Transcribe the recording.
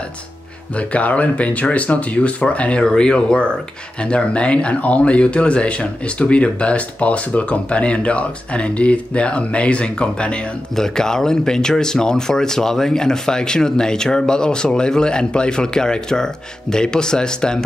The Karlin Pinscher is not used for any real work, and their main and only utilization is to be the best possible companion dogs, and indeed they are amazing companions. The Karlin Pinscher is known for its loving and affectionate nature, but also lively and playful character. They possess temper.